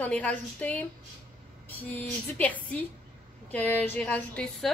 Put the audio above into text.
J'en ai rajouté. Puis du persil, que j'ai rajouté ça.